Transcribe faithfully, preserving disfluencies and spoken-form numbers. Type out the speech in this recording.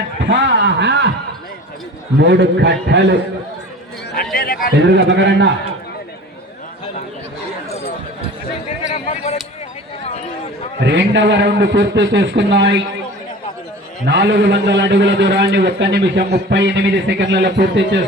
ఆహా. మూడు కట్టలు ఎదురుగా పకరన్నా. రెండవ రౌండ్ పూర్తి చేసుకున్నాయి. నాలుగు వందల అడుగుల దూరాన్ని ఒక్క నిమిషం ముప్పై ఎనిమిది సెకండ్లలో పూర్తి చేసుకున్నాయి.